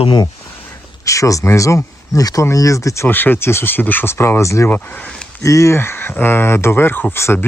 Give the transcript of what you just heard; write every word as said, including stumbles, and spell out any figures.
Тому що знизу ніхто не їздить, лише ті сусіди, що справа, зліва. І е, доверху все.